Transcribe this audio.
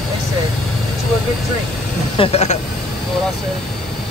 They said, get you a good drink. You know what I said?